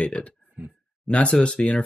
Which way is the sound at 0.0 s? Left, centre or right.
Left.